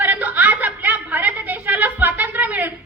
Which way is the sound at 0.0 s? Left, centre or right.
Right.